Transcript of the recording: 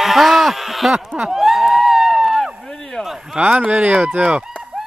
On video. On video too.